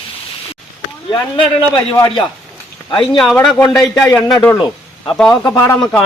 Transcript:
എണ്ണ ഇടണ പരിപാടിയാ. അതിഞ്ഞ അവിടെ കൊണ്ടുപോയിട്ടാ എണ്ണ ഇടുള്ളൂ. അപ്പൊ അതൊക്കെ പാടാന്ന്.